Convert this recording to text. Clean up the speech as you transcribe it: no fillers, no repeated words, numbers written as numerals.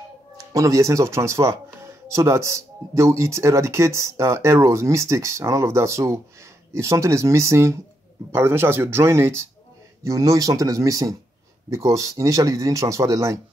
One of the essence of transfer, so that it eradicates errors, mistakes, and all of that. So if something is missing, peradventure as you're drawing it, you know if something is missing because initially you didn't transfer the line.